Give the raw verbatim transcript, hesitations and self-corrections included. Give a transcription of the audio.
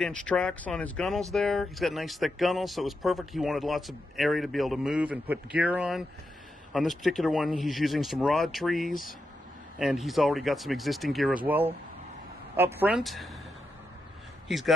Inch tracks on his gunnels there. He's got nice thick gunnels, so it was perfect. He wanted lots of area to be able to move and put gear on. On this particular one, he's using some rod trees, and he's already got some existing gear as well. Up front, he's got